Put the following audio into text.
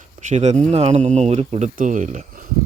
പക്ഷേ ഇതെന്നാണെന്നൊന്നും ഒരു പിടുത്തവുമില്ല.